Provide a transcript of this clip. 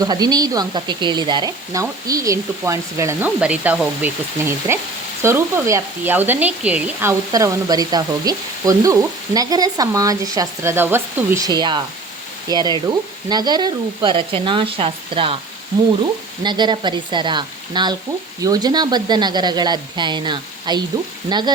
15 ಅಂಕಕ್ಕೆ ಕೇಳಿದ್ದಾರೆ. ನಾವು ಈ 8 ಪಾಯಿಂಟ್ಸ್ಗಳನ್ನು ಬರಿತಾ ಹೋಗಬೇಕು ಸ್ನೇಹಿತರೆ. ಸ್ವರೂಪ ವ್ಯಾಪ್ತಿ ಯಾವುದನ್ನೇ ಕೇಳಿ ಆ ಉತ್ತರವನ್ನು ಬರಿತಾ ಹೋಗಿ. 1, ನಗರ ಸಮಾಜಶಾಸ್ತ್ರದ ವಸ್ತು ವಿಷಯ. 2, ನಗರ ರೂಪ ರಚನಾಶಾಸ್ತ್ರ. 3, ನಗರ ಪರಿಸರ. 4, ಯೋಜನಾಬದ್ಧ ನಗರಗಳ ಅಧ್ಯಯನ. 5, ನಗರ.